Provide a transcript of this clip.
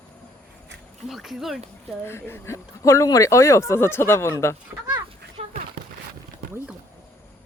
막 그걸 진짜. 얼룩말이 어이없어서 쳐다본다. 어이가 없네.